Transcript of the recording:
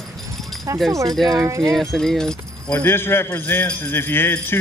That's a workout right there. Yes, it is. What this represents is if you had two